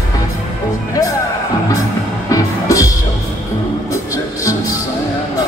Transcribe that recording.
Yeah. I'm shoving through the Texas sand.